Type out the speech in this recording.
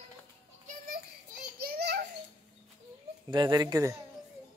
দে, দে, দে।